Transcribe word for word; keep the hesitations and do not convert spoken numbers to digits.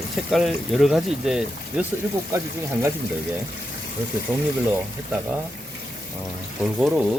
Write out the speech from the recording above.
색깔 여러 가지 이제 여섯 일곱 가지 중에 한 가지입니다. 이게 이렇게 종류별로 했다가 어, 골고루.